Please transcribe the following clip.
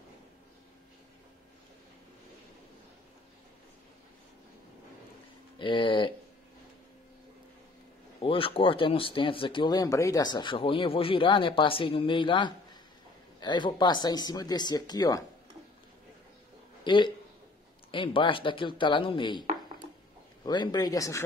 Hoje cortando uns tentos aqui, eu lembrei dessa charroinha, eu vou girar, né? Passei no meio lá. Aí vou passar em cima desse aqui, ó. E embaixo daquilo que tá lá no meio. Lembrei dessa.